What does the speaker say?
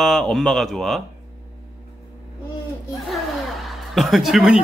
엄마가 좋아? 이상해요. 질문이.